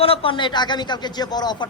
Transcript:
পান না, এটা আগামীকালকে যে বড় অফার।